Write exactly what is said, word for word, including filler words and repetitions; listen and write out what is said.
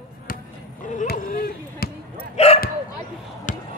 Thank you, honey. Oh, I could.